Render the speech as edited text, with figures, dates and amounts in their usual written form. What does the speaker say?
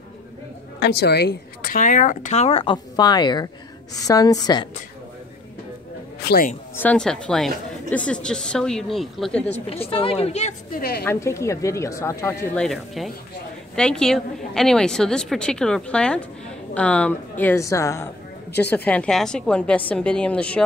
I'm sorry, Tower of Fire Sunset Flame. Sunset Flame. This is just so unique. Look at this particular one. I saw you yesterday. I'm taking a video, so I'll talk to you later, okay? Thank you. Anyway, so this particular plant is just a fantastic one. Best Cymbidium the show.